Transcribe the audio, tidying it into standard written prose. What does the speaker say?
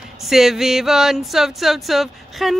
סביבון סוב סוב סוב.